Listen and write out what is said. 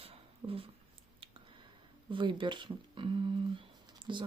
Вибір.